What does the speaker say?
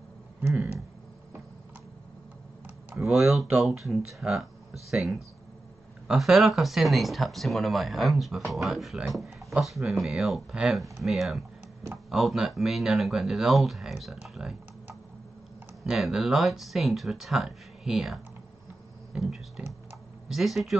Royal Doulton tap sinks. I feel like I've seen these taps in one of my homes before, actually. Possibly me old parent, me nan and granddad's old house, actually. Now, the lights seem to attach here. Interesting. Is this a